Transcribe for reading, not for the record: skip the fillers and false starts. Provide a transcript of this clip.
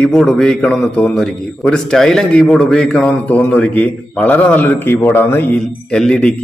Keyboard ഉപയോഗിക്കണമെന്ന് തോന്നുന്നവർക്ക്, ഒരു സ്റ്റൈലൻ keyboard ഉപയോഗിക്കണമെന്ന് തോന്നുന്നവർക്ക് വളരെ നല്ലൊരു കീബോർഡാണ് ഈ LED.